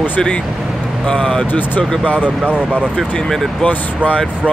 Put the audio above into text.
City. Just took about a 15-minute bus ride from.